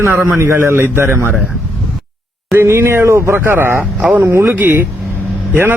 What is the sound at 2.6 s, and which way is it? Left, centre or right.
Speech, right.